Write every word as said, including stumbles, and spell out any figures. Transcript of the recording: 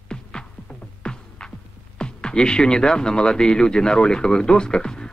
Еще недавно молодые люди на роликовых досках.